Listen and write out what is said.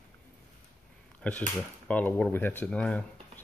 That's just a bottle of water we had sitting around.